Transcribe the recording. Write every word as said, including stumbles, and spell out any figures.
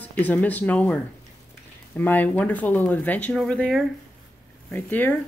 Is a misnomer. And my wonderful little invention over there, right there,